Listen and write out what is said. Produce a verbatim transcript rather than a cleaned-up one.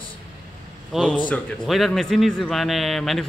Closed circuit. Whether machine is মানে।